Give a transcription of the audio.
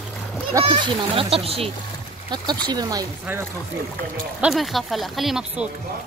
لا تطبشي ماما، لا تطبشي، لا تطبشي بالمي. هاي لا تخافي. بل ما يخاف هلا، خليه مبسوط.